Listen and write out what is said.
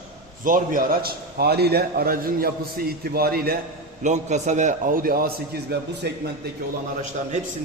Zor bir araç. Haliyle aracın yapısı itibariyle long kasa ve Audi A8 ve bu segmentteki olan araçların hepsinde.